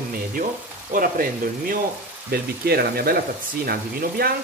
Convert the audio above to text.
Medio. Ora prendo il mio bel bicchiere, la mia bella tazzina di vino bianco.